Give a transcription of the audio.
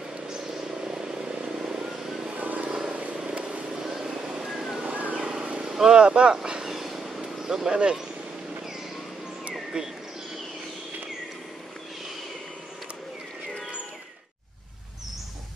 Ba. Rut mẹ này. Ok.